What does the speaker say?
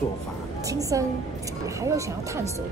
做法。亲身还有想要探索。